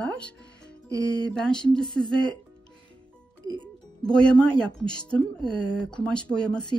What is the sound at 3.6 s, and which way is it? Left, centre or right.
Speech, centre.